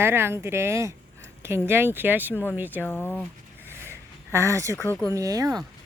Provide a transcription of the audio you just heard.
나랑들의 굉장히 귀하신 몸이죠. 아주 거금이에요.